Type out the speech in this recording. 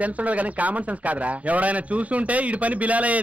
Sense ఉండాలి కానీ common sense కాదురా. ఎవడైనా చూసుంటే ఈడి పని బిలాలయ్యేది.